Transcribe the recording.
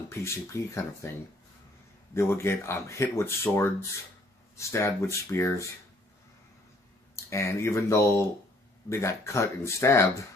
PCP kind of thing. They would get hit with swords, stabbed with spears, and even though they got cut and stabbed,